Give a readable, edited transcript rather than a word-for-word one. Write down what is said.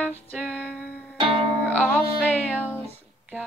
After all fails, God.